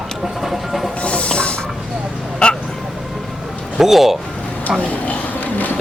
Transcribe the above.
아! 먹어.